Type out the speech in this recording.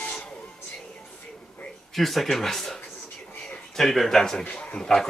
Few second rest. Teddy bear dancing in the background.